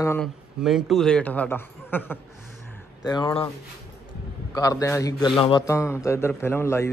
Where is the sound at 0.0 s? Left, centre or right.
Centre.